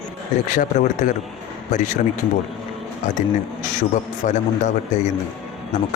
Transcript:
രക്ഷാപ്രവർത്തകർ പരിശ്രമിക്കുമ്പോൾ അതിന് ശുഭഫലമുണ്ടാവട്ടെ എന്ന് നമുക്ക്.